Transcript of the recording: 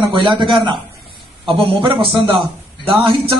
കൊയിലാട്ടക്കാരനാ. അപ്പൊ മൂപ്പരെ പ്രശ്നം എന്താ? ദാഹിച്ച.